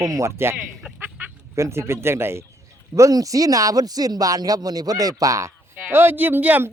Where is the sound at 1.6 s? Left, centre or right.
Right.